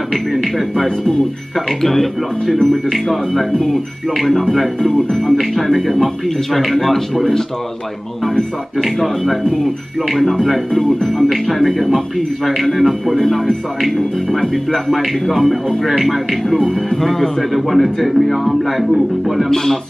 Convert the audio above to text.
Never been fed by spoon. Catch me on the block, chilling with the stars like moon, blowing up like balloon. I'm just trying to get my peas right, and then I'm pulling the stars like moon. The stars like moon, blowing up like balloon. I'm just trying to get my peas right, and then I'm pulling out in something new. Might be black, might be gunmetal grey, might be blue. Niggas said they wanna take me out, I'm like ooh. All them man are